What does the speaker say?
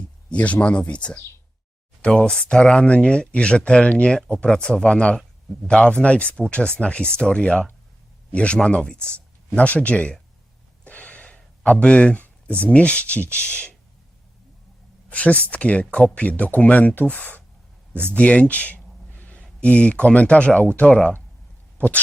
Jerzmanowice. To starannie i rzetelnie opracowana dawna i współczesna historia Jerzmanowic. Nasze dzieje. Aby zmieścić wszystkie kopie dokumentów, zdjęć i komentarze autora,